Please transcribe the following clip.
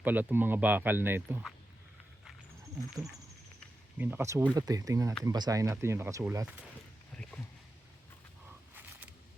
Pala itong mga bakal na ito. Ito. May nakasulat eh. Tingnan natin, basahin natin yung nakasulat. Aray ko.